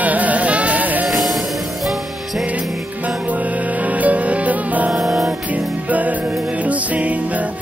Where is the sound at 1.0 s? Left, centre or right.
Centre.